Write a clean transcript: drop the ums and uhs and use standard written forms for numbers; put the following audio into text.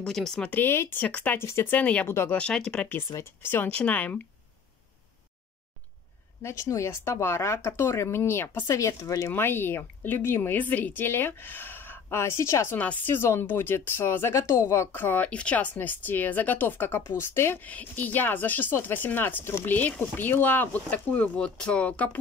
Будем смотреть. Кстати, все цены я буду оглашать и прописывать. Все, начинаем. Начну я с товара, который мне посоветовали мои любимые зрители. Сейчас у нас сезон будет заготовок и, в частности, заготовка капусты. И я за 618 рублей купила вот такую вот капусту.